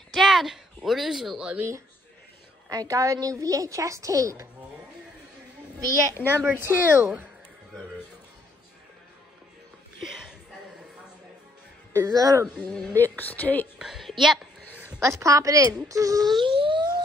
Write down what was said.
Dad, what is it, Lovey? I got a new VHS tape. Number 2. Is that a mixtape? Yep. Let's pop it in.